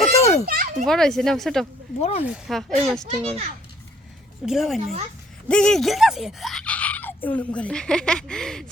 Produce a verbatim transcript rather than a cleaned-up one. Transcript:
বড় হয়েছে না ছোট? বড় নেই। হ্যাঁ, এই মাছটা বড়। গিলা ভাই নাই, দেখি গিলতাছে এমন করে।